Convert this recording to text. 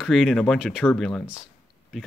Creating a bunch of turbulence.